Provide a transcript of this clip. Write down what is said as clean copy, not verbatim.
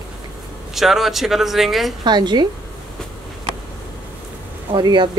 चारों अच्छे कलर्स रहेंगे। हाँ जी, और ये आप।